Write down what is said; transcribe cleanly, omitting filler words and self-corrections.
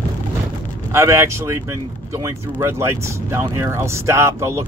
I've actually been going through red lights down here. I'll stop, I'll look.